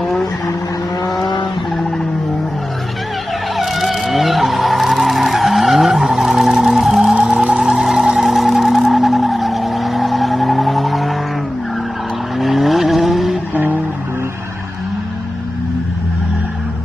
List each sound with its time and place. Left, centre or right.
3.5 s vehicle: centre
7.2 s music: centre
8.3 s a sound: centre
12.4 s vehicle: centre